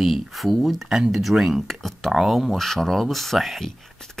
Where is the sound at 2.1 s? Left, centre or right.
Centre.